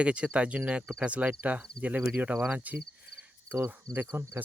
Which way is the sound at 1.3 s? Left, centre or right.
Right.